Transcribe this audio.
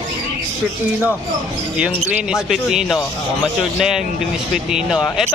Spitino. Yung green Spitino. Oh, matured na yan, yung green Spitino. Ah. Ito.